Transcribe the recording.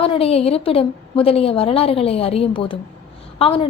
அவனுடைய இருப்பிடம் முதலிய வரலாறுகளை அறியும் போதும் அவனுடைய